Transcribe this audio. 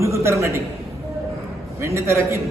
మునుగుతెర నటి, వెండి తెరకి.